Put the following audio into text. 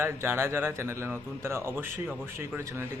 যারা যারা চ্যানেলে নতুন তারা অবশ্যই অবশ্যই করে চ্যানেলটিকে।